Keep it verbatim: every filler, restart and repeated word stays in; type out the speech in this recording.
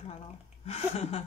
他咯。